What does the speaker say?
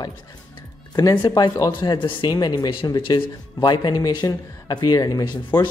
Pipes. Condenser pipes also has the same animation, which is wipe animation, appear animation.